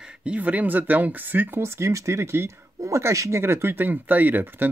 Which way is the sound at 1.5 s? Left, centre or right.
Right.